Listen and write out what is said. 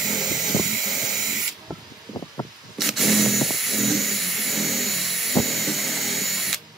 (no speech)